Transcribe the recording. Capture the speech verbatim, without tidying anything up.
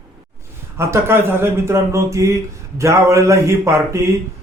आता काय झालं मित्रांनो, की ज्या वेळेला ही पार्टी